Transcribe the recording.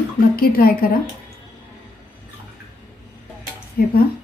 नक्की ट्राय करा. हे पहा.